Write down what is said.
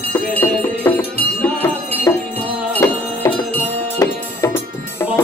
पहले।